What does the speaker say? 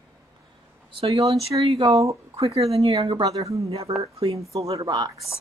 So you'll ensure you go quicker than your younger brother who never cleans the litter box.